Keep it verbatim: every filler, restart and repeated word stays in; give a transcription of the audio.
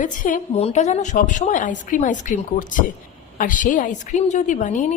হয়েছে, মনটা যেন সবসময় ice cream ice cream করছে। আর সেই আইসক্রিম যদি বানিয়ে।